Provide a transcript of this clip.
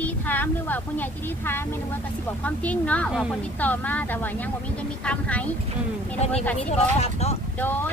ຖາມ ຫຼືວ່າຜູ້ໃຫຍ່ໃຈດີຖາມ ແມ່ນ້ອງໝວຍກໍຊິບອກຄວາມຈິງເນາະ ວ່າເພິ່ນຕິດຕໍ່ມາ ແຕ່ວ່າຍັງບໍ່ມີເງິນມີຄຳໃຫ້. ແມ່ນ້ອງໝວຍກໍຊິບອກ ໂທລະສັບເນາະ. ໂດ